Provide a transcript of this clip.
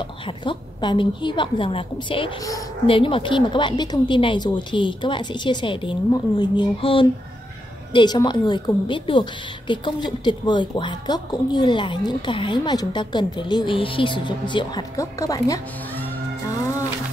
Hạt gấc. Và mình hy vọng rằng là cũng sẽ, nếu như mà khi mà các bạn biết thông tin này rồi thì các bạn sẽ chia sẻ đến mọi người nhiều hơn, để cho mọi người cùng biết được cái công dụng tuyệt vời của hạt gấc cũng như là những cái mà chúng ta cần phải lưu ý khi sử dụng rượu hạt gấc các bạn nhé. Đó.